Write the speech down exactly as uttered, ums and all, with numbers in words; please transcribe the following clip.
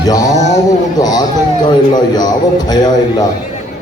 ಯಾವ ಒಂದು ಆತಂಕ ಇಲ್ಲ, ಯಾವ ಭಯ ಇಲ್ಲ.